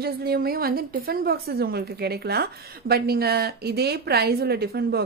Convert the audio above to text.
ரேஞ்சஸ்லேயுமே வந்து tiffin boxes உங்களுக்கு கிடைக்கலாம். பட் நீங்கள் இதே ப்ரைஸ் உள்ள டிஃபன் பாக்ஸ்.